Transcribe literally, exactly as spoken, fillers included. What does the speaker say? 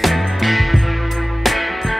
(no speech)